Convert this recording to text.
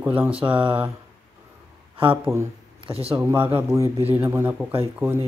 Ko lang sa hapon kasi sa umaga bumibili naman ako kay Connie.